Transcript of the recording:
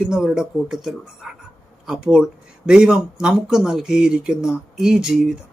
ക്കുന്നവരുടെ കൂട്ടത്തിലുള്ളതാണ്. അപ്പോൾ ദൈവം നമുക്ക് നൽകിയിരിക്കുന്ന ഈ ജീവിതം.